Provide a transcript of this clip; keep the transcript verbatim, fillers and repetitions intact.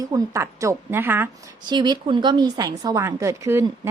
ที่คุณตัดจบนะคะ ชีวิตคุณก็มีแสงสว่างเกิดขึ้น